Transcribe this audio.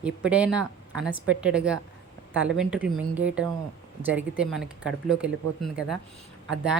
ఎప్పుడైనా అన్ఎక్స్పెక్టెడ్గా తల వెంట్రుకలు మింగేయటం జరిగితే మనకి కడుపులోకి వెళ్ళిపోతుంది కదా, దాన్ని.